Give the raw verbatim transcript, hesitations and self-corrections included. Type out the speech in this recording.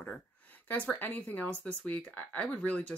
Guys, for anything else this week, I, I would really just